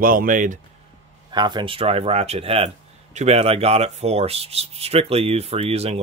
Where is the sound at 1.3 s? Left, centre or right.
Centre.